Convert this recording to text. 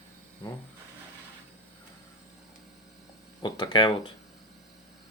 Ну, от таке от.